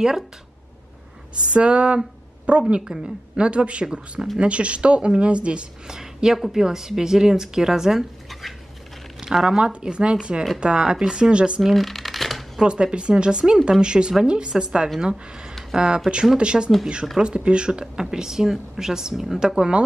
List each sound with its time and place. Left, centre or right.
1.5 s a woman's voice: right
5.9 s speech: centre
8.3 s a sound: centre
9.2 s speech: centre
9.6 s speech: right
11.7 s shuffling cards: centre
12.6 s speech: right